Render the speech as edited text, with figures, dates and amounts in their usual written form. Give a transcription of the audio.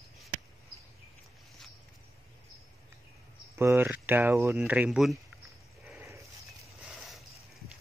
Berdaun rimbun.